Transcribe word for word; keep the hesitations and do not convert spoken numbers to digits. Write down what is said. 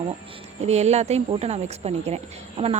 இது எல்லாத்தையும் போட்டு நான் மிக்ஸ் பண்ணிக்கிறேன். நம்ம.